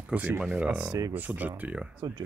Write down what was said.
Così, in maniera soggettiva.